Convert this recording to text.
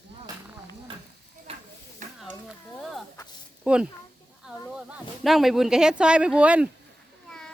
พุ่น น้องใบบุญก็เฮ็ดซอยใบบุญ